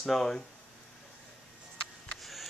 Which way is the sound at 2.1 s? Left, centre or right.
Centre.